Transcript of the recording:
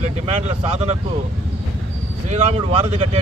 డిమాండ్ల సాధనకు శ్రీరాముడు వారధి కట్టే.